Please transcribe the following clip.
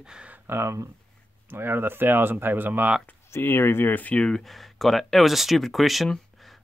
Out of the 1,000 papers I marked, very, very few got it. It was a stupid question.